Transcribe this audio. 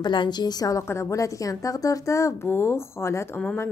Bilan jinsiy aloqada bo'ladigan taqdirda bu holat umuman.